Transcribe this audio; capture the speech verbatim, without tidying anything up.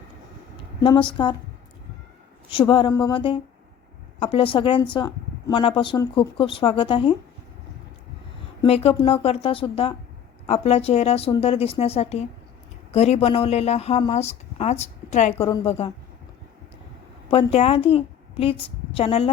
नमस्कार, शुभारंभमध्ये आपल्या सगळ्यांचं मनापासून खूप खूप स्वागत आहे. मेकअप न करतासुद्धा आपला चेहरा सुंदर दिसण्यासाठी घरी बनवलेला हा मास्क आज ट्राय करून बघा. पण त्याआधी प्लीज चॅनलला.